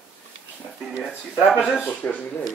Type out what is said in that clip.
Στην αυτοί έτσι. Οι τράπεζες.